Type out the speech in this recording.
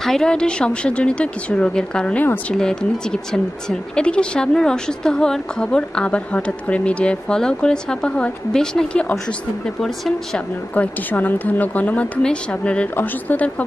থাইরয়েডের সমস্যাজনিত কিছু রোগের কারণে অস্ট্রেলিয়ায় তিনি চিকিৎসা নিচ্ছেন। এদিকে শাবনূর অসুস্থ হওয়ার খবর আবার হঠাৎ করে মিডিয়ায় ফলো করে ছাপা হওয়ায় বেশ নাকি অস্বস্তিতে পড়েছেন শাবনূর। কয়েকটি স্বনামধন্য গণমাধ্যমে শাবনূরের অসুস্থতার খবর।